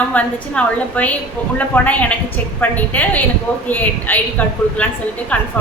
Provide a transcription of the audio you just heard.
வந்துச்சு. நான் உள்ளே போனால் எனக்கு செக் பண்ணிவிட்டு எனக்கு okay ID card கொடுக்கலான்னு சொல்லிட்டு கன்ஃபார்ம்.